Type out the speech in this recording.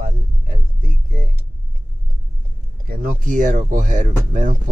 El ticket que no quiero coger, menos por.